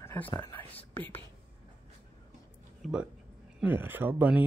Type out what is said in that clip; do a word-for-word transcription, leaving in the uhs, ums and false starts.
That's not nice, baby. But, yeah, it's our bunny.